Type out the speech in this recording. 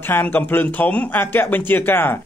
ដ្ឋានកំភ្លើងធំអគ្គបញ្ជាការ។